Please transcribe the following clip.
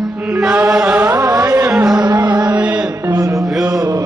नारायणाय गुरुभ्यो।